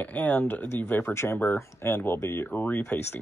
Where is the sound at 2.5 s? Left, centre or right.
Left.